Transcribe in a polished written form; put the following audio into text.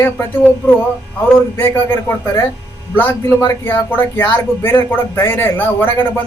ಪ್ರತಿಯೊಬ್ಬರು ಅವ್ರವ್ರಿಗೆ ಬೇಕಾಗಿರೋ ಕೊಡ್ತಾರೆ. ಬ್ಲಾಕ್ ದಿಲ್ ಮಾರ್ಕ್ ಕೊಡಕ್ಕೆ ಯಾರಿಗೂ ಬೇರೆ ಕೊಡಕ್ಕೆ ಧೈರ್ಯ ಇಲ್ಲ. ಹೊರಗಡೆ ಬಂದು.